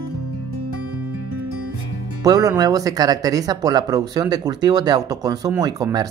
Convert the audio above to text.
Pueblo Nuevo se caracteriza por la producción de cultivos de autoconsumo y comercio.